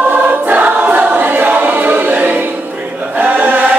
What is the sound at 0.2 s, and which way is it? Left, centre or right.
Choir, right.